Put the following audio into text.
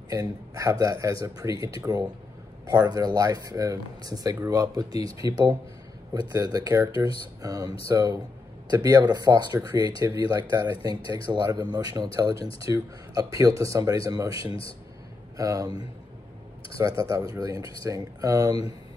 And have that as a pretty integral part of their life since they grew up with these people, with the characters. So to be able to foster creativity like that, I think takes a lot of emotional intelligence to appeal to somebody's emotions. So I thought that was really interesting.